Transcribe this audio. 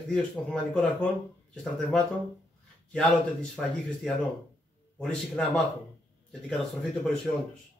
Δίωξη των Οθωμανικών αρχών και στρατευμάτων και άλλοτε τη σφαγή χριστιανών, πολύ συχνά αμάχων, και την καταστροφή των περιουσιών τους.